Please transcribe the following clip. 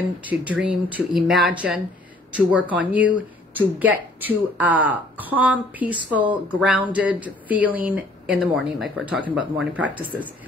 To dream, to imagine, to work on you, to get to a calm, peaceful, grounded feeling in the morning, like we're talking about morning practices.